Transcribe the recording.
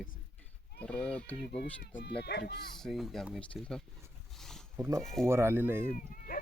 तर तुम्ही बघू शकता, ब्लॅक थ्रिप्स या मिरचीचा पूर्ण वर आलेलं आहे.